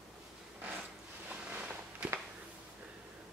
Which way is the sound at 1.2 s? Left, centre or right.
Centre.